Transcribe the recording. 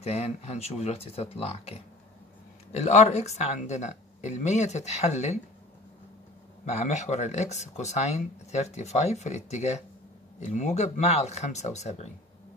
Tan. هنشوف دلوقتي تطلع كام. ال RX عندنا 100 تتحلل مع محور ال X cosine 35 في الاتجاه الموجب مع ال 75.